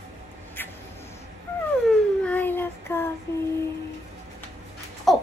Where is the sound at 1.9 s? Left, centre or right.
Centre.